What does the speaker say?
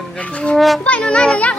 Bai no nai no yak.